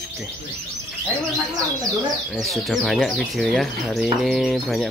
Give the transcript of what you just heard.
Oke. Sudah banyak video ya. Hari ini banyak.